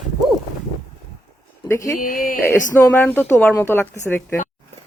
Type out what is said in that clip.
দেখি, স্নোম্যান তো তোমার মতো লাগতেছে দেখতে।